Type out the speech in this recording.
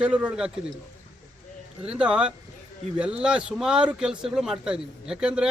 ಚೇಳೂರು ರೋಡ್ಗೆ ಹಾಕಿದ್ದೀವಿ. ಅದರಿಂದ ಇವೆಲ್ಲ ಸುಮಾರು ಕೆಲಸಗಳು ಮಾಡ್ತಾಯಿದ್ದೀವಿ. ಯಾಕೆಂದರೆ.